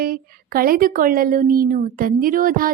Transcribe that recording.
ಕಳೆದುಕೊಳ್ಳಲು ನೀನು ತಂದಿರೋದಾದರೂ.